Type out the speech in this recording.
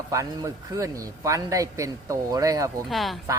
ฝันมื้อคืนนี่ฝันได้เป็นโตเลยครับผม ค่ะ